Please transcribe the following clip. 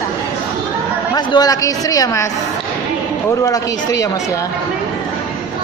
Mas, dua laki istri ya, Mas? Oh, dua laki istri ya, Mas ya.